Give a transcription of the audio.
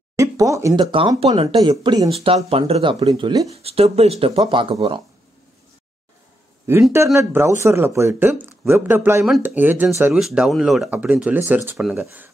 இப்போ இந்த காம்போனண்ட்டை எப்படி இன்ஸ்டால் பண்ணுறது அப்படின்னு சொல்லி ஸ்டெப் பை ஸ்டெப்பாக பார்க்க போகிறோம். இன்டர்நெட் ப்ரௌசரில் போயிட்டு web deployment agent service download அப்படின்னு சொல்லி சர்ச் பண்ணுங்க.